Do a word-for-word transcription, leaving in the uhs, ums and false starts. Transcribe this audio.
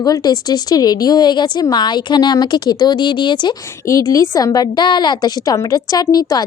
গোল tasty tasty ready হয়ে গেছে। মা এখানে আমাকে খেতেও দিয়ে দিয়েছে ইডলি, সাম্বার ডাল আর তার সাথে টমেটোর চাটনি। তো।